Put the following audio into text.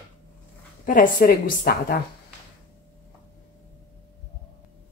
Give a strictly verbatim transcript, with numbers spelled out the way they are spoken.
per essere gustata.